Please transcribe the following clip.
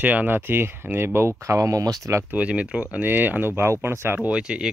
છે આનાથી, અને બહુ ખાવામાં મસ્ત લાગતું હોય છે મિત્રો. અને આનો ભાવ પણ સારો હોય છે.